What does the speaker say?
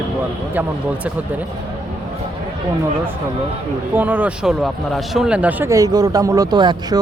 কেমন বলছে খদ্দেরে? 15, 16, 20। 15, 16। আপনারা শুনলেন দর্শক, এই গরুটা মূলত 100।